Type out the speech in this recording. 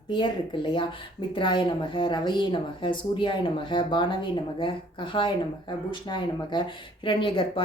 பெயர் இருக்கு இல்லையா? மித்ராய நமக, ரவையே நமக, சூர்யாய நமக, பானவே நமக, கஹாய நமக, பூஷ்ணாய நமக, ஹிரண்யகர்ப்பா.